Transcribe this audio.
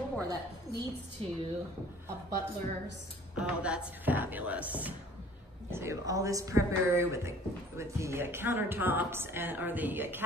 Door that leads to a butler's. Oh, that's fabulous. So you have all this prep area with the countertops and or the.